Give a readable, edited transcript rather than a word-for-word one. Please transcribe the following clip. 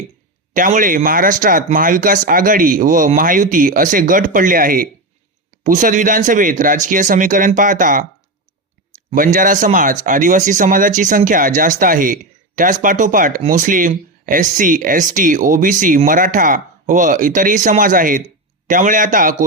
त्यामुळे महाराष्ट्रात महाविकास आघाडी व महायुती असे गट पडले आहे. पुसद विधानसभेत राजकीय समीकरण पाहता बंजारा समाज, आदिवासी समाजाची संख्या जास्त आहे. त्याच पाठोपाठ मुस्लिम, SC, ST, OBC, Maratha व इतरही समाज आहेत. त्यामुळे आता.